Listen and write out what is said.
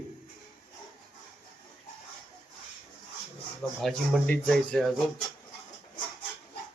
मला भाजी मंडीत जायचंय अजून.